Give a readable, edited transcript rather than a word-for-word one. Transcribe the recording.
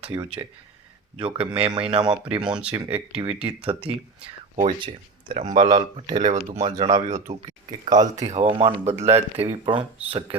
થયું છે. જો કે મે મહિનામાં pre monsoon activity થતી હોય છે. ત્યારે અંબાલાલ પટેલે વધુમાં જણાવ્યું હતું કે કાલથી હવામાન બદલાય તેવી પણ શક્યતા.